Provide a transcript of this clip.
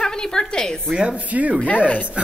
Have any birthdays? We have a few, yes.